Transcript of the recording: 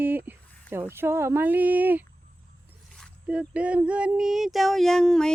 เจ้าช่อมะลิ ดึกดื่นคืนนี้เจ้ายังไม่